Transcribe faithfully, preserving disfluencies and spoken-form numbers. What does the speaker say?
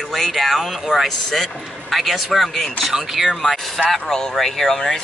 Lay down or I sit, I guess where I'm getting chunkier, my fat roll right here underneath.